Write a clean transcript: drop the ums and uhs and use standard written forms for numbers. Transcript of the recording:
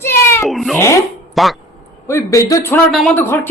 হ্যাঁ, ওই বেদ্য ছোড়াটা আমাদের ঘর।